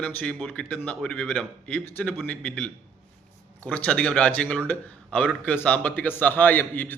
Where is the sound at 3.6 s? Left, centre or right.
Left.